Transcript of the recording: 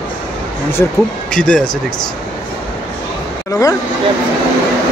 মানুষের খুব খিদে আছে দেখছি।